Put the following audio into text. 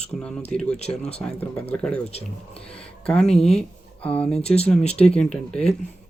చూసుకున్నాను, తిరిగి వచ్చాను. సాయంత్రం పెందలకాడే వచ్చాను. కానీ నేను చేసిన మిస్టేక్ ఏంటంటే,